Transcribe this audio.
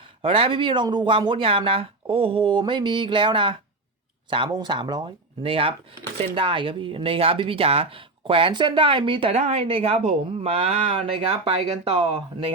และพี่ๆลองดูความงดงามนะ โอ้โห ไม่มีอีกแล้วนะ3องค์300นะครับ เส้นได้ครับพี่นะครับพี่ๆจ๋าแขวนเส้นได้มีแต่ได้นะครับผมมานะครับไปกันต่อนะ